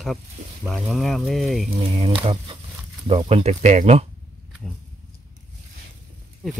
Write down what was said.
ครับ บานงามๆ เลย แม่นครับ ดอกเพิ่นแตกๆ เนาะ ครับ เป